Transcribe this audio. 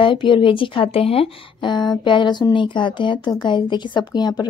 Pure veg ही खाते हैं, प्याज लहसुन नहीं खाते हैं। तो गाइस देखिए सबको यहाँ पर।